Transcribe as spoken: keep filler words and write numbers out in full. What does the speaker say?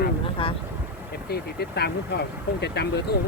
นะคะ FC ที่ติดตามคุณพ่อคงจะจำเบอร์โทร